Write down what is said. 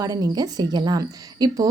நீங்கள் செய்யலாம். இப்போது.